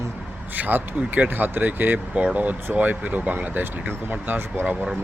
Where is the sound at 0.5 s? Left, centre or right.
Right.